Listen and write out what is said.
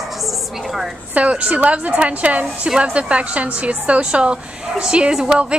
Just a sweetheart. So she loves attention, she loves affection, she is social, she is well behaved.